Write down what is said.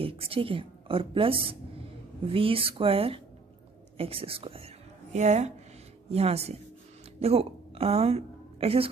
X, ठीक है, और plus v square x square, ये आया। यहाँ से देखो, एक्स।